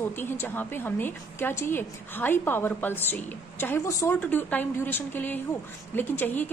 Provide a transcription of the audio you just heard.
होती हैं जहां पे हमें क्या चाहिए, high power pulse चाहिए, चाहे वो short time duration के लिए ही हो, लेकिन चाहिए।